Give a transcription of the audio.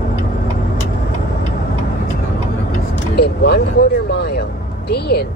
Esse cara vai virar pra esquerda. In 1/4 mile, be in.